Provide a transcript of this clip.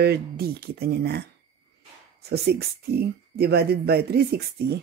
D. Kita niyo na? So, 60 divided by 360.